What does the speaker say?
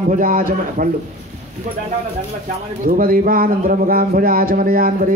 పళ్ళు ధూపదీపానంతరముఖాంభుజాచమనయాన్.